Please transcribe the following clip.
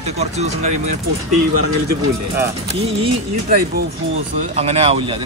കുറച്ച് ദിവസം കഴിയുമ്പോൾ ഇങ്ങനെ പൊട്ടി വിറങ്ങലിച്ച് പോവില്ലേ? ഈ ടൈപ്പ് ഓഫ് ഹോസ് അങ്ങനെ ആവില്ല.